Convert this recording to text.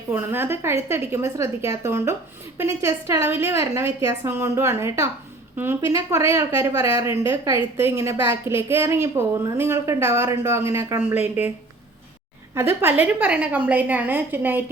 പോകണമെന്ന്. അത് കഴുത്തടിക്കുമ്പോൾ ശ്രദ്ധിക്കാത്തതുകൊണ്ടും പിന്നെ ചെസ്റ്റ് അളവിൽ വരുന്ന വ്യത്യാസം കൊണ്ടുമാണ് കേട്ടോ. പിന്നെ കുറേ ആൾക്കാർ പറയാറുണ്ട് കഴുത്ത് ഇങ്ങനെ ബാക്കിലേക്ക് ഇറങ്ങി പോകുന്നു. നിങ്ങൾക്ക് ഉണ്ടാവാറുണ്ടോ അങ്ങനെ കംപ്ലൈൻറ്റ്? അത് പലരും പറയുന്ന കംപ്ലൈൻ്റ് ആണ്. നൈറ്റി.